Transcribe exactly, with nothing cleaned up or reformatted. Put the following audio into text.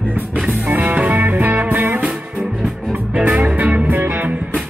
(no speech)